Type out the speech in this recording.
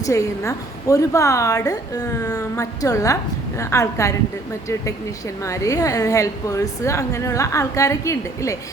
ചെയ്യുന്ന ഒരുപാട് മറ്റുള്ള ആൾക്കാരുണ്ട്. മറ്റ് ടെക്നീഷ്യന്മാർ, ഹെൽപ്പേഴ്സ്, അങ്ങനെയുള്ള ആൾക്കാരൊക്കെ ഉണ്ട് ഇല്ലേ?